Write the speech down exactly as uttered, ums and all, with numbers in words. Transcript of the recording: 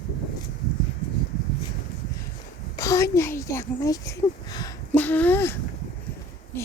พ่อใหญ่ยังไม่ขึ้น มา